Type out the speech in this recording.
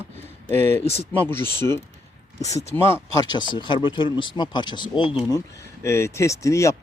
Isıtma bujisi, ısıtma parçası, karbüratörün ısıtma parçası olduğunun testini yaptım.